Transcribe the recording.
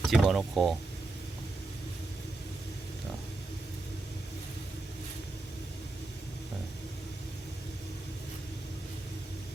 집어넣고, 자.